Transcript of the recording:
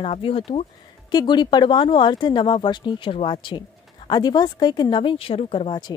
જણાવ્યું હતું કે ગુડી પડવાનો અર્થ નવા વર્ષની શરૂઆત છે. આ દિવસ કંઈક નવીન શરૂ કરવા છે.